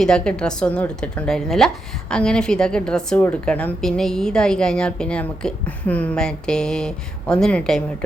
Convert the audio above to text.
ഫിദാക്ക് ഡ്രസ്സൊന്നും എടുത്തിട്ടുണ്ടായിരുന്നില്ല. അങ്ങനെ ഫിദാക്ക് ഡ്രസ്സ് കൊടുക്കണം. പിന്നെ ഈദായി കഴിഞ്ഞാൽ പിന്നെ നമുക്ക് മറ്റേ ഒന്നിനും ടൈം കിട്ടും.